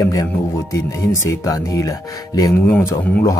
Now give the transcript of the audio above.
Lhem hih uvo tin ahin sei tan ahile, lengnu jong chu ahung lo.